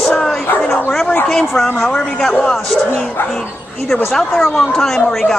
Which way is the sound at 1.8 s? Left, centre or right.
Centre.